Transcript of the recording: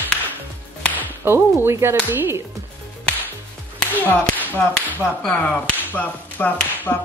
Oh, we got a beat. Bop, bop, bop, bop, bop, bop, bop.